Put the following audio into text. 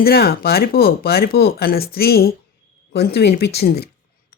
ఇంద్ర, పారిపో పారిపో అన్న స్త్రీ గొంతు వినిపించింది.